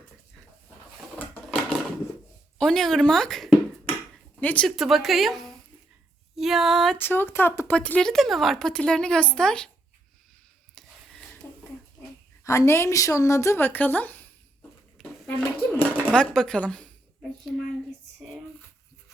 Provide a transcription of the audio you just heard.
O ne Irmak? Ne çıktı bakayım? Ya çok tatlı. Patileri de mi var? Patilerini göster. Ha neymiş onun adı bakalım. Ben bakayım mı? Bak bakalım. Bakayım hangisi?